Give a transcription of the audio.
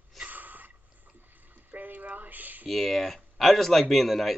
Really, Rush? Yeah. I just like being the knight.